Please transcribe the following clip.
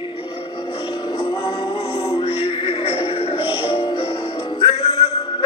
Oh, yeah.